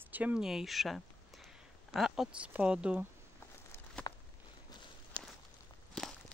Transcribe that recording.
Ciemniejsze, a od spodu.